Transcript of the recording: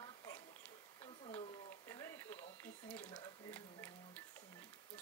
でもそのデメリットが大きすぎるなっていうのも思うし。